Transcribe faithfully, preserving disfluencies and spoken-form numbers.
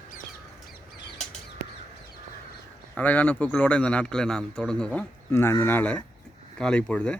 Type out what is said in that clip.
அழகான பூக்களோடு இந்த நாட்களை நாம் தொடங்குவோம். நான் இந்த நாளை காலை பொழுது.